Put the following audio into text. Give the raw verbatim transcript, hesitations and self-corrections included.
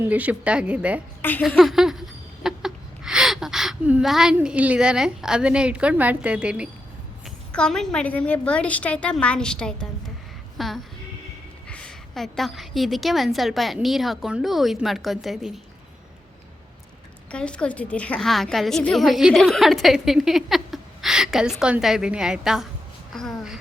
Shift ಆಗಿದೆ. Man ಇಲ್ಲಿದ್ದಾನೆ, ಅದನ್ನೇ ಇಟ್ಕೊಂಡು ಮಾಡ್ತಾಯಿದ್ದೀನಿ. ಕಾಮೆಂಟ್ ಮಾಡಿ, ನಿಮಗೆ ಬರ್ಡ್ ಇಷ್ಟ ಆಯ್ತಾ, ಮ್ಯಾನ್ ಇಷ್ಟ ಆಯ್ತಾ ಅಂತ. ಹಾಂ, ಆಯಿತಾ. ಇದಕ್ಕೆ ಒಂದು ಸ್ವಲ್ಪ ನೀರು ಹಾಕ್ಕೊಂಡು ಇದು ಮಾಡ್ಕೊತಾ ಇದ್ದೀನಿ. ಕಲ್ಸ್ಕೊಳ್ತಿದ್ದೀರಾ? ಹಾಂ, ಕಲಿಸ್ ಇದು ಇದು ಮಾಡ್ತಾಯಿದ್ದೀನಿ, ಕಲಿಸ್ಕೊತಾ ಇದ್ದೀನಿ, ಆಯಿತಾ. ಹಾಂ.